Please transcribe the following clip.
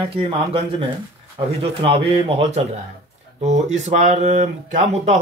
कि इमामगंज में अभी जो चुनावी माहौल चल रहा है, तो इस बार क्या मुद्दा